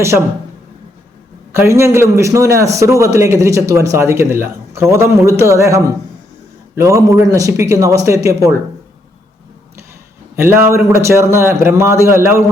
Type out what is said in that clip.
ശേഷം കഴിഞ്ഞെങ്കിലും വിഷ്ണുവിന് സ്വരൂപത്തിലേക്ക് തിരിച്ചെത്തുവാൻ സാധിക്കുന്നില്ല. ക്രോധം മുഴുത്ത് അദ്ദേഹം ലോകം മുഴുവൻ നശിപ്പിക്കുന്ന അവസ്ഥയെത്തിയപ്പോൾ എല്ലാവരും കൂടെ ചേർന്ന്, ബ്രഹ്മാദികൾ എല്ലാവരും.